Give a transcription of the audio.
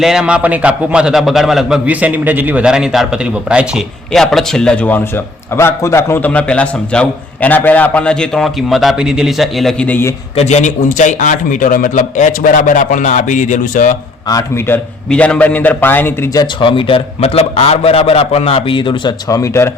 સિલાઈના માપ અને કાપકૂપમાં થતા બગાડમાં લગભગ 20 સેન્ટીમીટર જેટલી વધારાની તાડપત્રી વપરાય છે. એ આપણે છેલ્લા જોવાનું છે. હવે આખો દાખલો હું તમને પહેલાં સમજાવું. એના પહેલાં આપણને જે ત્રણ કિંમત આપી દીધેલી છે એ લખી દઈએ કે જેની ઊંચાઈ 8 મીટર હોય, મતલબ એચ બરાબર આપણને આપી દીધેલું છે 8 મીટર. બીજા નંબરની અંદર પાયાની ત્રિજ્યા 6 મીટર, મતલબ આર બરાબર આપણને આપી દીધેલું છે 6 મીટર.